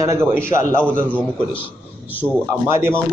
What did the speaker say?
Na gaba insha Allah zan zo muku da shi. So amma dai.